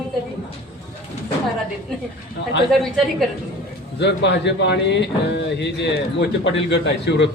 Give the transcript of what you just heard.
कधी सहारा देत नाही आणि त्याचा विचारही करत नाही. जर भाजप आणि हे जे मोहिते पाटील गट आहे शिवरत.